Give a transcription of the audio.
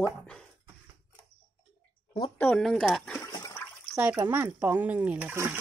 หดต้นหนึ่งกะใส่ประมาณป๋องหนึ่งนี่แหละพี่น้อง